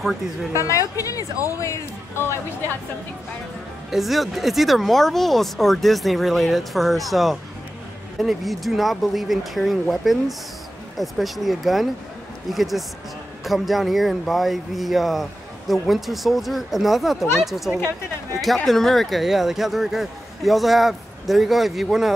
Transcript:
Record these videos. But my opinion is always, oh, I wish they had something Spider-Man. It's either Marvel or Disney related for her. So, and if you do not believe in carrying weapons, especially a gun, you could just come down here and buy the Winter Soldier. No, that's not the Winter Soldier. The Captain America. Captain America, yeah, the Captain America. You also have, there you go. If you want to.